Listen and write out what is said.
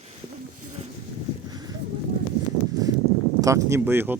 Так ніби його.